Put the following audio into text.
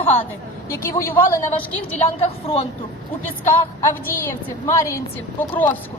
Бригади, які воювали на важких ділянках фронту у Пісках, Авдіївці, Мар'їнці, Покровську.